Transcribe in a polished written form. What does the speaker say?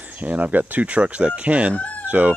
And I've got two trucks that can, so.